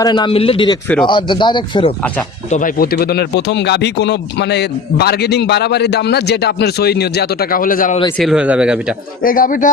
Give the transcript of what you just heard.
না মিললে ডিরেক্ট ফেরত। ডাইরেক্ট ফেরত। আচ্ছা, তো ভাই প্রতিবেদনের প্রথম গাভী কোনো মানে বার্গেনিং বাড়াবাড়ি দাম না, যেটা আপনার সহি নিয়ত যে এত টাকা হলে জালাল ভাই সেল হয়ে যাবে গাভীটা। এই গাভীটা।